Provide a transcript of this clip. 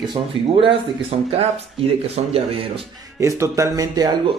Que son figuras, de que son caps y de que son llaveros. Es totalmente algo.